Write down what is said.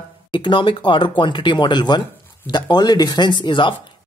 Economic order quantity model 1. The only difference is of